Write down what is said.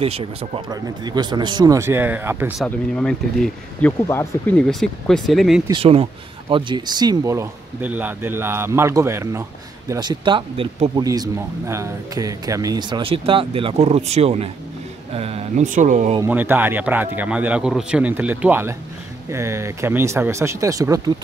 Invece questo qua, probabilmente di questo nessuno ha pensato minimamente di occuparsi, quindi questi elementi sono oggi simbolo della malgoverno della città, del populismo che amministra la città, della corruzione non solo monetaria, pratica, ma della corruzione intellettuale che amministra questa città e soprattutto.